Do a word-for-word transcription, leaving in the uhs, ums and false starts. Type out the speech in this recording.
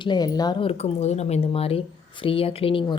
வீட்டில் எல்லோரும் இருக்கும்போது நம்ம இந்த மாதிரி ஃப்ரீயாக க்ளீனிங் ஒர்க்.